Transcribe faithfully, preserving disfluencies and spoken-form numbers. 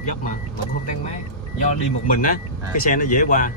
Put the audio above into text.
Dốc mà mà cũng không tăng máy, do đi một mình á, À. cái xe nó dễ qua.